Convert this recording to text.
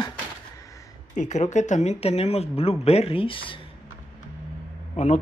Y creo que también tenemos blueberries. ¿O no?